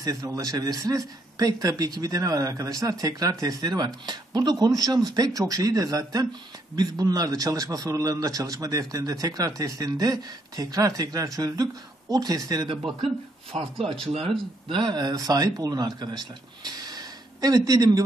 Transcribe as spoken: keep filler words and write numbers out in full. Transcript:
Sitesine ulaşabilirsiniz. Pek tabii ki bir de ne var arkadaşlar? Tekrar testleri var. Burada konuşacağımız pek çok şeyi de zaten biz bunlarda çalışma sorularında, çalışma defterinde, tekrar testlerinde tekrar tekrar çözdük. O testlere de bakın, farklı açılarda sahip olun arkadaşlar. Evet, dediğim gibi.